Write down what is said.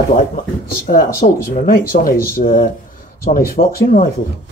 Like, I sold it to my mate. It's on his foxing rifle.